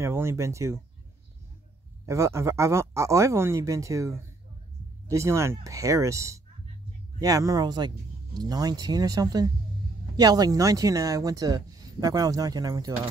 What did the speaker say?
I've only been to Disneyland Paris. Yeah, I remember I was like 19 or something. Yeah, I was like 19 and I went to, back when I was 19, I went to